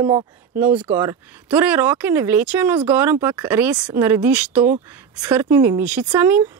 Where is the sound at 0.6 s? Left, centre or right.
Centre.